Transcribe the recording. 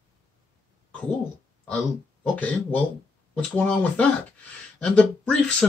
Cool. Okay, well, what's going on with that? And the brief